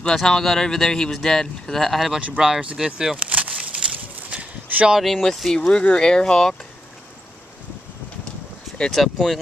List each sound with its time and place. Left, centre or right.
0.0 s speech: centre
2.1 s speech: centre
2.8 s speech: centre
3.2 s a sound: right
4.9 s speech: centre
8.9 s speech: centre